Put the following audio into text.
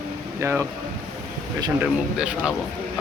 যাই হোক, পেশেন্টের মুখ দিয়ে শোনাবো।